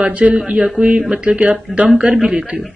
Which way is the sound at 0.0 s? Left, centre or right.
Right.